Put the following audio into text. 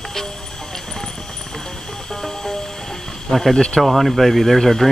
Like I just told Honey Baby, there's our dream.